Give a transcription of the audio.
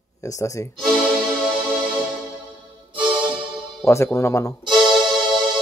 Está así. Voy a hacer con una mano.